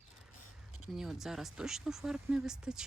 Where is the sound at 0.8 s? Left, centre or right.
Centre.